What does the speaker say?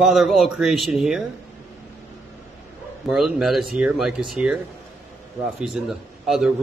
Father of all creation here. Merlin, Meta's here, Mike is here. Rafi's in the other room.